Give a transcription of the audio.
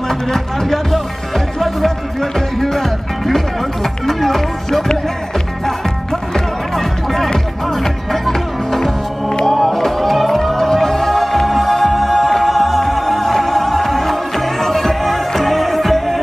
Arigato. Enjoy the rest of your day here at Universal Studios Japan.